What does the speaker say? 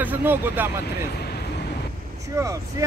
Даже ногу дам отрезать. Че, всем.